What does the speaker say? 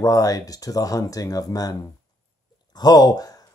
ride to the hunting of men. Ho!